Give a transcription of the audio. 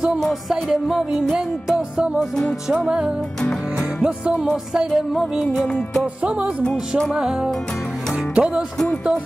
Somos aire en movimiento, somos mucho más. No somos aire en movimiento, somos mucho más. Todos juntos.